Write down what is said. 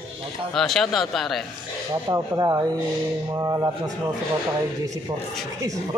Oh, shout out pare. Shout out pala kay mga lahat ng sumusuporta kay JC Port.